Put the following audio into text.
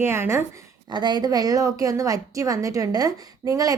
അതായത് വെള്ളമൊക്കെ ഒന്ന് വറ്റി വന്നിട്ടുണ്ട്. നിങ്ങൾ.